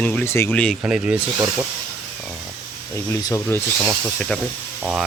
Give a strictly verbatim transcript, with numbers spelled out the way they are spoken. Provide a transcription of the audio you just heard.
গুলি সেইগুলি এইখানে রয়েছে পরপর। আর এইগুলি সব রয়েছে সমস্ত সেট আপে। আর।